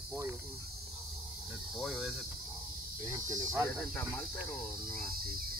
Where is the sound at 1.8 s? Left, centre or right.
Centre.